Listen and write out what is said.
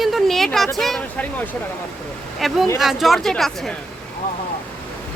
কিন্তু নেট আছে শাড়ি 900 টাকা মাত্র। এবং জর্জেট আছে। হ্যাঁ।